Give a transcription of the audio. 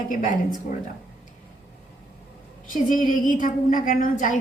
Balance করে দাও। সে যেই রেগেই থাকুক না কেন, যাই।